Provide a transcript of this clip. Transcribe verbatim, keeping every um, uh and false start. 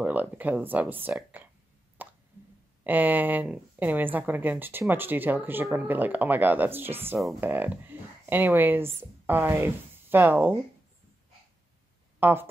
Toilet because I was sick. And anyways, not gonna get into too much detail because you're gonna be like, oh my god, that's just so bad. Anyways, I fell off.